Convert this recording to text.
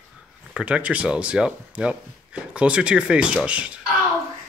Protect yourselves. Yep, yep. Closer to your face, Josh. Oh.